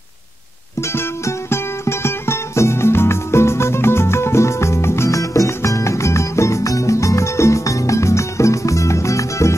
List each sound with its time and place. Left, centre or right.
0.7 s music: left